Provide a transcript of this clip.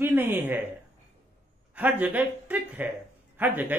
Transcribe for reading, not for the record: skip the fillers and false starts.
भी नहीं है। हर जगह एक ट्रिक है, हर जगह।